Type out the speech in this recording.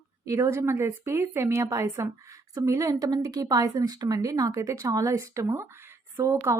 ఈరోజు మన రెసిపీ సేమియా పాయసం. సో మీలో ఎంతమందికి పాయసం ఇష్టం అండి? నాకైతే చాలా ఇష్టము. సో